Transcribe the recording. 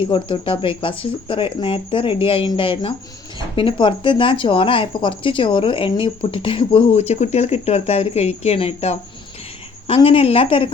കൊടുത്തു കേട്ടോ. ബ്രേക്ക്ഫാസ്റ്റ് നേരത്തെ റെഡി ആയിട്ടുണ്ടായിരുന്നു. പിന്നെ പുറത്ത് ഇതാ ചോറായപ്പോൾ കുറച്ച് ചോറ് എണ്ണ ഉപ്പിട്ടിട്ട് പൂച്ചക്കുട്ടികൾക്ക് ഇട്ട് കൊടുത്താൽ അവർ കഴിക്കുകയാണ് കേട്ടോ. അങ്ങനെ എല്ലാ തിരക്കും.